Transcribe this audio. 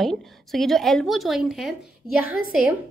सो ये जो elbow joint है, यहाँ से।